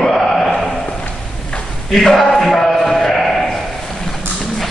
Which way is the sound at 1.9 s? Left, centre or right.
Centre.